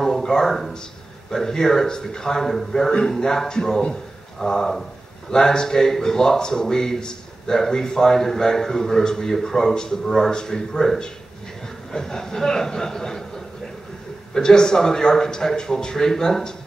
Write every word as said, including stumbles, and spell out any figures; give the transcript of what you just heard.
Gardens. But here it's the kind of very natural uh, landscape with lots of weeds that we find in Vancouver as we approach the Burrard Street Bridge. But just some of the architectural treatment.